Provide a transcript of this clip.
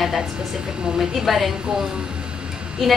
At that specific moment. Iba rin kung.